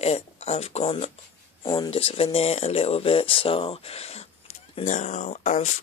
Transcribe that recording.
I've gone on this veneer a little bit, so now I've